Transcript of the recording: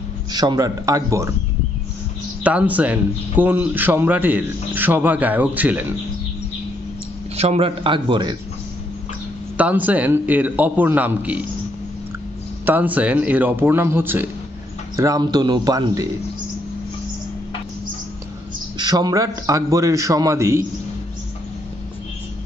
সম্রাট আকবর। তানসেন কোন সম্রাটের সভা গায়ক ছিলেন? সম্রাট আকবরের। তানসেন এর অপর নাম কি? তানসেন এর অপর নাম হচ্ছে রামতনু পাণ্ডে। সম্রাট আকবরের সমাধি।